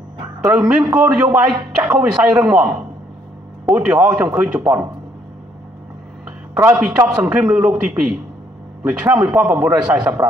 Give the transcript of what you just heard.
ត្រូវមានគោលនយោបាយចក្ខុវិស័យរឹងមាំ។ ឧទាហរណ៍ខ្ញុំឃើញជប៉ុន ក្រោយពីចប់សង្គ្រាមលើកលោកទី2នៅឆ្នាំ1945។